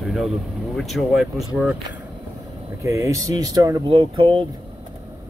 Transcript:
We know the windshield wipers work. Okay, AC is starting to blow cold.